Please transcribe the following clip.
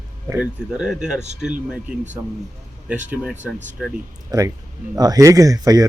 ಹೇಳ್ತಿದ್ದಾರೆ. They are still making some estimates and study. Right, ಹೇಗೆ fire?